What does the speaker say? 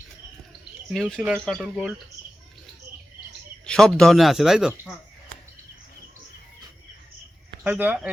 নিউসিলার কাটল গোল্ড। সব ধরনের আছে, তাই তো? হ্যাঁ।